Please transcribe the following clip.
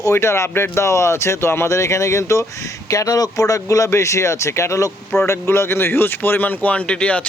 ওইটার আপডেট দেওয়া আছে। তো আমাদের এখানে কিন্তু ক্যাটালগ প্রোডাক্টগুলো বেশি আছে, ক্যাটালগ প্রোডাক্টগুলো কিন্তু হিউজ পরিমাণ কোয়ান্টিটি আছে।